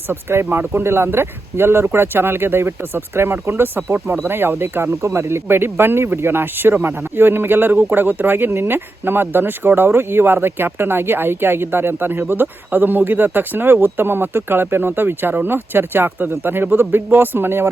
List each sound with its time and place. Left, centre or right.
0.1 s speech: right